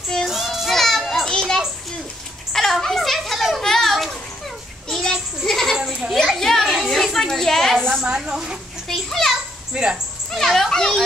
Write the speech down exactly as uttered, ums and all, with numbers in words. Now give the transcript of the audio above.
Hello. Do you like fruit? Hello. He says hello. Hello. Do you like fruit? Yeah. He's like, yes. La mano. Say hello. Mira. Hello.